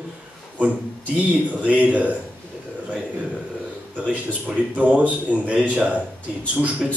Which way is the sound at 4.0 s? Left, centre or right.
Right.